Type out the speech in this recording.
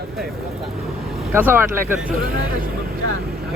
कसा वाटलाय खर्च?